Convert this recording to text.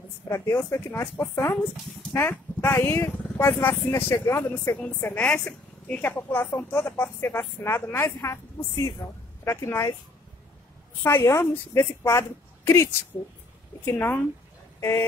Para Deus, para que nós possamos, né, daí com as vacinas chegando no segundo semestre e que a população toda possa ser vacinada o mais rápido possível, para que nós saiamos desse quadro crítico e que não